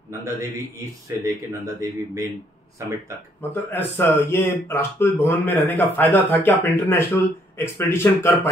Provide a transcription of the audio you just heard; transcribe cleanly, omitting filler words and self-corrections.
Nanda Devi east से लेके Nanda Devi main summit तक। मतलब ऐसा ये राष्ट्रपति भवन में रहने का फायदा था कि आप इंटरनेशनल एक्सपेडिशन कर पाए।